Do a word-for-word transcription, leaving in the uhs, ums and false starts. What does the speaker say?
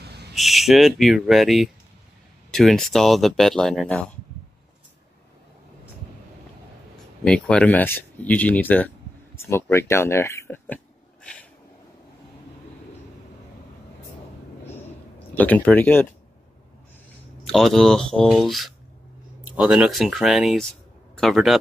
Should be ready to install the bed liner now. Made quite a mess. Yuji needs a smoke break down there. Looking pretty good. All the little holes, all the nooks and crannies covered up.